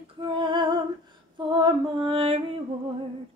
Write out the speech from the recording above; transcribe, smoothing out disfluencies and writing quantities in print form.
Crown for my reward.